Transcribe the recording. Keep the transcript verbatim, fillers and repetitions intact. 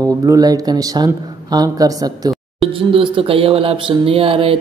वो blue light का निशान ऑन कर सकते हो। तो जिन दोस्तों का यह वाला ऑप्शन नहीं आ रहा है।